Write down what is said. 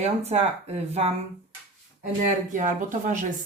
Wam energia albo towarzystwo.